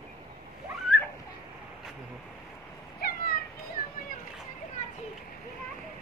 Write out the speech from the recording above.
देखो।